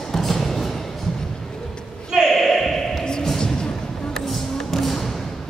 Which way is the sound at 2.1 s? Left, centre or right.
Centre.